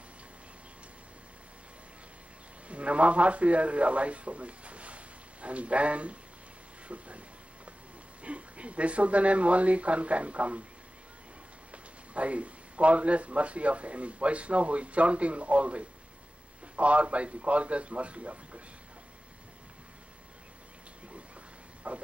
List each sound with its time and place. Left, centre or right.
2.7 s a man's voice: right
11.7 s speech: right
21.8 s vehicle: right